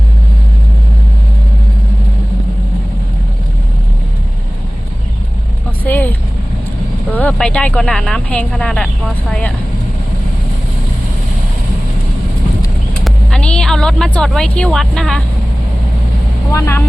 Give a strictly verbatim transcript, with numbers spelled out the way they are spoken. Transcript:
โอเซ เออ ไปได้ก่อนหนาน้ำแพงขนาดอะมอไซค์อะ อันนี้เอารถมาจอดไว้ที่วัดนะคะ เพราะว่าน้ำ